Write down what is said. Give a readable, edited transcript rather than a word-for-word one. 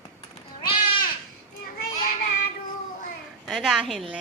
อยากให้ยาดาดูอ่ะ แล้วดาเห็นแล้ว